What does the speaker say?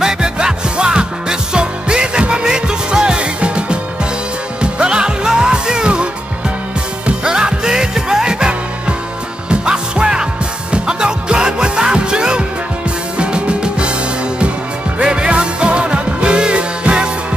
Maybe that's why it's so easy for me to say that I love you and I need you, baby. I swear I'm no good without you. Baby, I'm gonna need this.